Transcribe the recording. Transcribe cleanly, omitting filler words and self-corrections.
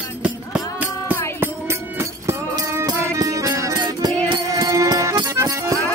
Вспоминаю, что погиб на войне.